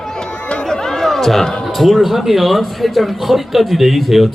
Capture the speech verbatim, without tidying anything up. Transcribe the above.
자, 둘 하면 살짝 허리까지 내리세요.